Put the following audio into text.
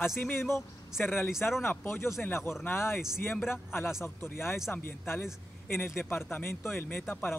Asimismo, se realizaron apoyos en la jornada de siembra a las autoridades ambientales en el departamento del Meta para